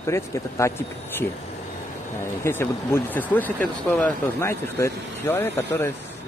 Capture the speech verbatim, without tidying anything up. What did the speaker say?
Турецкий это takipçi. Если вы будете слышать это слово, то знайте, что это человек, который.